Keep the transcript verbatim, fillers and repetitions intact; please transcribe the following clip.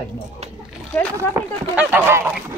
Joel, pass auf hinter dir.